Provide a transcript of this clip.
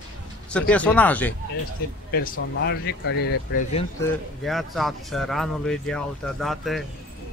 Sunt personaje. Este personaje care reprezintă viața țăranului de altădată.